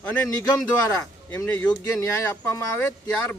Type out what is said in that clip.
અને નિગમ દ્વારા એમને યોગ્ય ન્યાય આપવામાં આવે ત્યાર.